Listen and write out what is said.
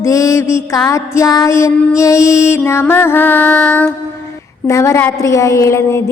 ದೇವಿ ಕಾತ್ಯಾಯನ್ಯೈ ನಮಃ. ನವರಾತ್ರಿಯ ಏಳನೇ.